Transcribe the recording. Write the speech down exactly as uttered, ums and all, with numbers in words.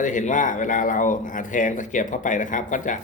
จะเห็นว่าเวลาเราแทงตะเกียบเข้าไปนะครับ ก็จะ